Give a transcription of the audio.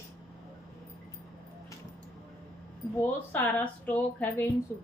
बहुत सारा स्टॉक है वे इन सूट।